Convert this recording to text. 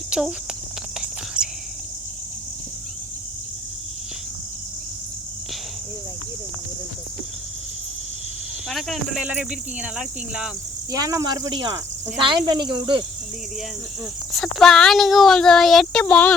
வணக்கம் நண்பர்களே, எல்லாரும் எப்படி இருக்கீங்க? நல்லா இருக்கீங்களா? ஏன்னா மறுபடியும் சைன் பண்ணிக்க விடு. அப்படிங்கிறியா? சப்பா, நீங்க கொஞ்சம் எட்டி போங்க.